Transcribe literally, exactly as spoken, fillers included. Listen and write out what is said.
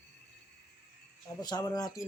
Sama-sama na natin.